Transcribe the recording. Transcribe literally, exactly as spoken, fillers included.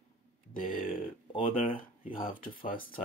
the order, you have to first